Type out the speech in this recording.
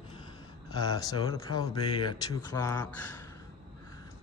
So it'll probably be at 2 o'clock.